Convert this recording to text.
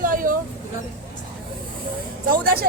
1400.